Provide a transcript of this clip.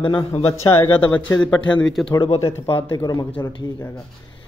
نا وچھا آئے گا تاں وچھے دے پٹھیاں دے وچوں تھوڑے بہتے ایتھے پا تے کرو۔ میں کہیا چلو ٹھیک ہیگا۔